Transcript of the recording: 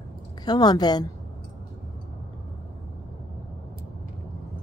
Come on, Ben.